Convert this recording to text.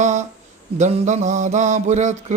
ദണ്ഡനാഥാ.